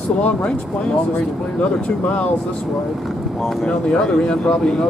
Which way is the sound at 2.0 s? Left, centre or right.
Left.